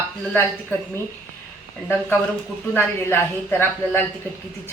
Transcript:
आपलं लाल तिखट मी डंकावरून कुटून आणलेलं आहे. तर आपलं लाल तिखट किती